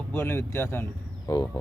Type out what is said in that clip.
ഷോപ്പുകളിലും വ്യത്യാസമുണ്ട്. ഓഹോ.